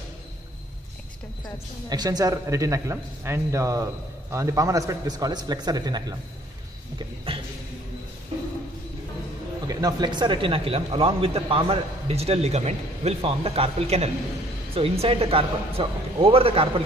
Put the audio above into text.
Extensor retinaculum, and on the palmar aspect this is called as flexor retinaculum. Okay. Okay, now flexor retinaculum along with the palmar digital ligament will form the carpal canal. So inside the carpal, so over the carpal